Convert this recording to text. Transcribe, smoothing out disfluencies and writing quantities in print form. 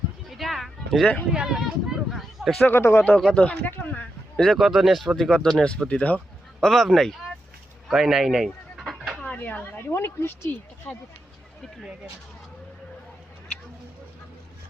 এই যে দেখছো কত কত কত, এই যে কত নেসপতি, কত নেসপতি দেখো, অভাব নাই, কয় নাই নাই। আরে আল্লাহ, অনেক মিষ্টি, খাই দেখলি।